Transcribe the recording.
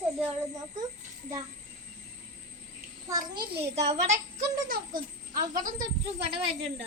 ചെടികൾ നോക്ക്. ഇതാ പറഞ്ഞില്ലേ, ഇത് അവിടെ കൊണ്ട് നോക്കും, അവിടെ തൊട്ട് ഇവിടെ വരുന്നുണ്ട്.